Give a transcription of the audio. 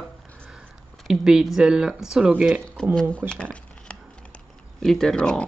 i bezel, solo che comunque, cioè, li terrò.